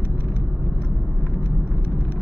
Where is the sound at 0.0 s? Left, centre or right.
Left.